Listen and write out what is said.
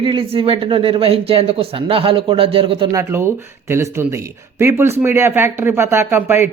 Release ఈవెంట్ను నిర్వహించేందుకు సన్నాహాలు కూడా జరుగుతున్నట్లు తెలుస్తుంది. Peoples media factory పతాకంపై.